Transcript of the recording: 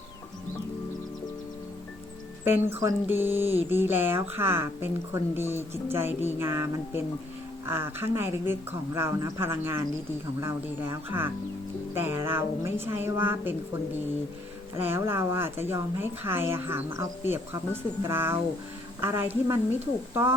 เป็นคนดีดีแล้วค่ะ เป็นคนดีจิตใจดีงามมันเป็น ข้างในลึกๆของเรานะ พลังงานดีๆของเราดีแล้วค่ะ แต่เราไม่ใช่ว่าเป็นคนดี แล้วเราอ่ะจะยอมให้ใครอะค่ะมาเอาเปรียบความรู้สึกเรา อะไรที่มันไม่ถูกต้อง